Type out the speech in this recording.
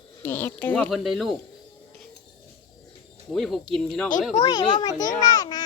นี่ไอ้ตื งัวเพิ่นได้ลูกบ่มีผู้กินพี่น้อง ไอ้ เอ้ย ปุ้ยว่ามาจิ้งได้นะ